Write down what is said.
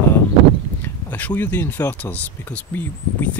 I'll show you the inverters because we